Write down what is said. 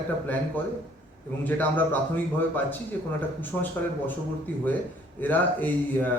একটা প্ল্যান করে এবং যেটা আমরা প্রাথমিকভাবে পাচ্ছি যে কোনো একটা কুসংস্কারের বশবর্তী হয়ে এরা এই